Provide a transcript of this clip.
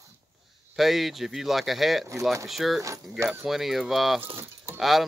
page. If you like a hat, if you like a shirt, we got plenty of items.